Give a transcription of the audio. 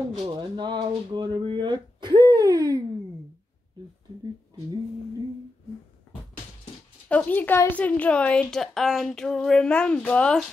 And now I'm gonna be a king. Hope you guys enjoyed, and remember.